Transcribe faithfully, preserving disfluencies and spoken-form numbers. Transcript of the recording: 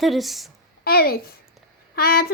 Evet. Hayatım.